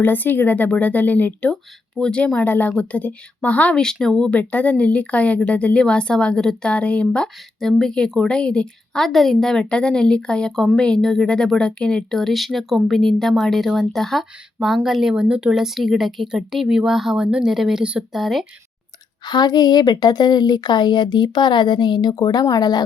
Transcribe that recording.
ತುಳಸಿ ಗಿಡದ ಬುಡದಲ್ಲಿ ನೆಟ್ಟು ಪೂಜೆ ಮಾಡಲಾಗುತ್ತದೆ. ಮಹಾವಿಷ್ಣುವು ಬೆಟ್ಟದ ನೆಲ್ಲಿಕಾಯಿಯ ಗಿಡದಲ್ಲಿ ವಾಸವಾಗಿರುತ್ತಾರೆ ಎಂಬ ನಂಬಿಕೆ ಕೂಡ ಇದೆ. ಆದ್ದರಿಂದ ಬೆಟ್ಟದ ನೆಲ್ಲಿಕಾಯಿಯ ಕೊಂಬೆಯನ್ನು ಗಿಡದ ಬುಡಕ್ಕೆ ನೆಟ್ಟು ಅರಿಶಿನ ಕೊಂಬಿನಿಂದ ಮಾಡಿರುವಂತಹ ಮಾಂಗಲ್ಯವನ್ನು ತುಳಸಿ ಗಿಡಕ್ಕೆ ಕಟ್ಟಿ ವಿವಾಹವನ್ನು ನೆರವೇರಿಸುತ್ತಾರೆ. ಹಾಗೆಯೇ ಬೆಟ್ಟದ ನೆಲ್ಲಿಕಾಯಿಯ ದೀಪಾರಾಧನೆಯನ್ನು ಕೂಡ.